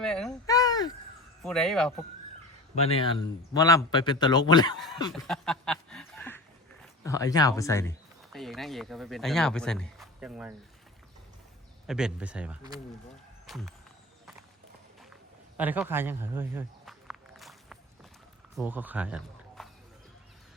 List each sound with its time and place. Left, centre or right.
0.0 s speech: centre
0.4 s a sound: centre
1.4 s speech: centre
2.7 s a man's voice: left
5.1 s a sound: centre
7.0 s speech: centre
11.9 s speech: centre
15.1 s a sound: centre
18.5 s speech: centre